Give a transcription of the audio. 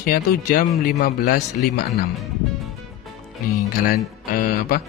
Tuh jam 15.56. Nih kalian apa?